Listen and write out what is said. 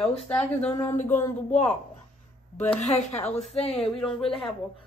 Those stockings don't normally go on the wall. But like I was saying, we don't really have a